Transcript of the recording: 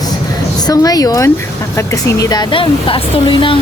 So ngayon, tangkad kasi ni Dada, ang taas tuloy ng